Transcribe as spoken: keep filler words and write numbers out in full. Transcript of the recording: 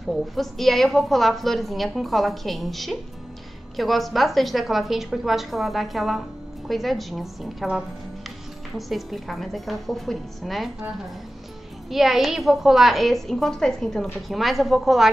Fofos. E aí eu vou colar a florzinha com cola quente, que eu gosto bastante da cola quente porque eu acho que ela dá aquela coisadinha assim, aquela... Não sei explicar, mas é aquela fofurice, né? Aham. E aí, vou colar esse... Enquanto tá esquentando um pouquinho mais, eu vou colar.